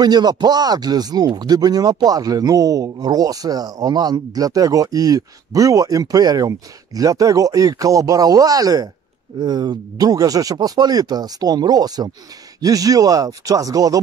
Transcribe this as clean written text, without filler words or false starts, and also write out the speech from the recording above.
Nie napadli znów, gdyby nie napadli, no Rosja, ona dlatego i była imperium, dlatego i kolaborowali Druga Rzeczypospolita z tą Rosją. Jeździła w czas.